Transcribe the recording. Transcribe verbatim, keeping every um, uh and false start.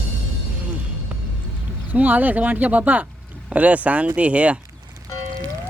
શું હાલે છે વાંટિયા બાપા? અરે શાંતિ હે.